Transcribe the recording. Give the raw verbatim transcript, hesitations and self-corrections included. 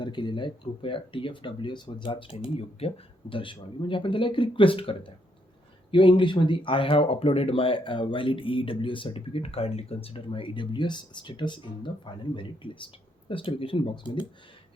केलेला आहे, कृपया T F W S व जात श्रेणी योग्य दर्शवावी. म्हणजे आपण त्याला एक रिक्वेस्ट करत आहे. किंवा इंग्लिशमध्ये, "I have uploaded my valid E W S certificate. Kindly consider my E W S status in the final merit list." Justification बॉक्समध्ये.